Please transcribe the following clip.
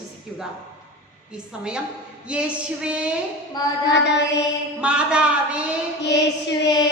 വിശ്വസിക്കുക. ഈ സമയം യേശുവേ, മാതാവേ, മാതാവേ, യേശുവേ.